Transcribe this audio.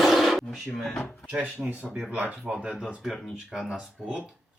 Musimy wcześniej sobie wlać wodę do zbiorniczka na spód.